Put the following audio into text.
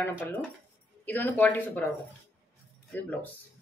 பல்லு. இது வந்து குவாலிட்டி சூப்பராக இருக்கும். இது ப்ளவுஸ்.